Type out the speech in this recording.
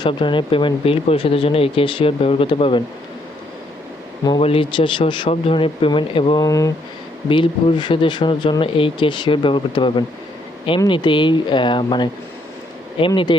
সব ধরনের পেমেন্ট, বিল পরিশোধের জন্য এই ক্যাশিয়ার ব্যবহার করতে পারবেন। মোবাইল রিচার্জ সহ সব ধরনের পেমেন্ট এবং বিল পরিশোধের জন্য এই ক্যাশিয়ার ব্যবহার করতে পারবেন। এমনিতেই মানে এমনিতেই।